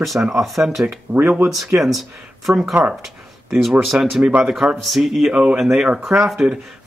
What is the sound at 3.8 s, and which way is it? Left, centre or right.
Speech, centre.